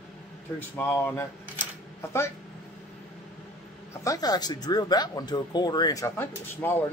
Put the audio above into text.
Too small, and that I think I actually drilled that one to a 1/4 inch. I think it was smaller.